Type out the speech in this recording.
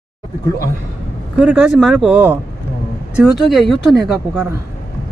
글로 아. 그래 가지 말고 저쪽에 유턴 해갖고 가라.